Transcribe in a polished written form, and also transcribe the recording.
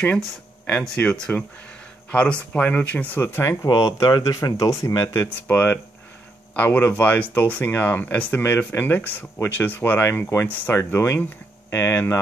Nutrients and CO2. How to supply nutrients to the tank? Well, there are different dosing methods, but I would advise dosing estimative index, which is what I'm going to start doing, and